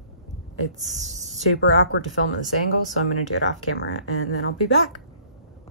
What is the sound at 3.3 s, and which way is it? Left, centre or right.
Speech, left.